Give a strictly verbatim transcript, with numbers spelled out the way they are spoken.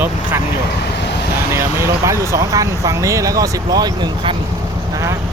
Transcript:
รถคันอยู่ นะเนี่ยมีรถบัสอยู่ สอง คันฝั่งนี้แล้วก็ สิบ ล้ออีก หนึ่ง คันนะฮะ